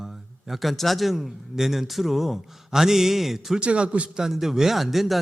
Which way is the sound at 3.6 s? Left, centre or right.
Right.